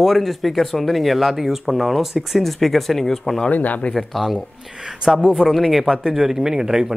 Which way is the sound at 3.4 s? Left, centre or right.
Left.